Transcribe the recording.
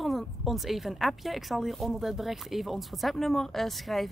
Ons even een appje. Ik zal hier onder dit bericht even ons WhatsApp nummer schrijven.